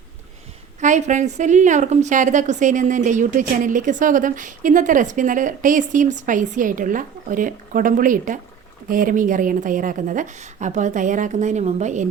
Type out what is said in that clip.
Hi friends, എല്ലാവർക്കും Sharada cuisine എന്ന എന്റെ യൂട്യൂബ് ചാനലിലേക്ക് സ്വാഗതം. ഇന്നത്തെ റെസിപ്പി നല്ല ടേസ്റ്റിയും സ്പൈസി ആയിട്ടുള്ള ഒരു കൊടംപുളിയിട്ട കേരമീൻ കറിയാണ് തയ്യാറാക്കുന്നത്. അപ്പോൾ അത് തയ്യാറാക്കുന്നതിന് മുമ്പ് എന്റെ